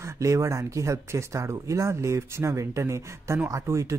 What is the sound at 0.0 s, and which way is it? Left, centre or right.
Speech, right.